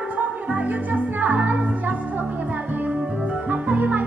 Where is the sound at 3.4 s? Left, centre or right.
Right.